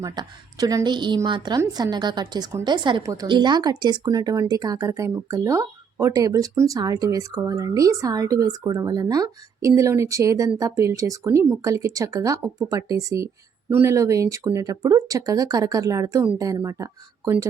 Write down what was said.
చూడండి, ఈ మాత్రం సన్నగా కట్ చేసుకుంటే సరిపోతుంది. ఇలా కట్ చేసుకున్నటువంటి కాకరకాయ ముక్కల్లో ఓ table spoon salt వేసుకోవాలండి. సాల్ట్ వేసుకోవడం వలన ఇందులోని చేదంతా పీల్ చేసుకుని ముక్కలకి చక్కగా ఉప్పు పట్టేసి నూనెలో వేయించుకునేటప్పుడు చక్కగా కరకరలాడుతూ ఉంటాయన్నమాట. కొంచెం.